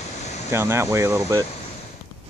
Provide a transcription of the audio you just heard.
Down that way a little bit.